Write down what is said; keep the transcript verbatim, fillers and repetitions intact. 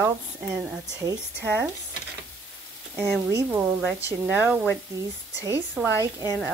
In a taste test, and we will let you know what these taste like in.